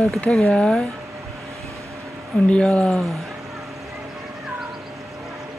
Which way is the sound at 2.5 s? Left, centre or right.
Centre.